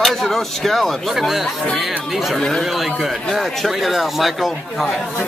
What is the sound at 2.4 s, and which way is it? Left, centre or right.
Speech, centre.